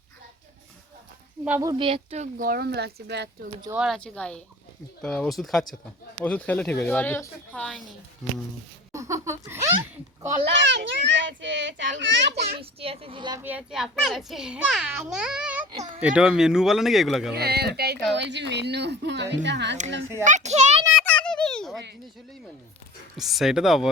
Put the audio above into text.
বাবুর একটু গরম লাগছে, একটু জ্বর আছে গায়ে। তা ওষুধ খাচ্ছে তো, ওষুধ খেলে ঠিক হয়ে যাবে। জ্বরের ওষুধ খাওয়ায়নি। কলা আছে, চিড়ে আছে, চালগুড়ি আছে, মিষ্টি আছে, জিলাপি আছে, আপেল আছে। এটা মেনু বলে নাকি এগুলোকে আবার? হ্যাঁ, ওটাই তো বলছি মেনু। আমি তো হাসলাম। সেটা তো।